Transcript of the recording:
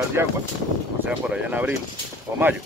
De agua, o sea, por allá en abril o mayo.